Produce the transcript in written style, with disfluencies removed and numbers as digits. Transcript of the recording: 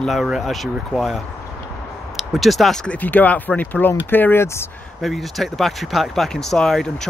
lower it as you require. We just ask that if you go out for any prolonged periods, maybe you just take the battery pack back inside and